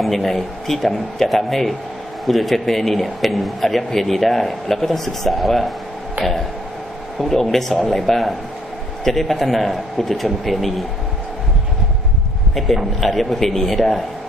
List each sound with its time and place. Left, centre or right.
0.0 s speech: centre
7.2 s speech: centre
12.5 s speech: centre